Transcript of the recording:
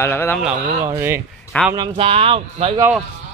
Là cái tấm lòng của con riêng. Không, năm sau phải có.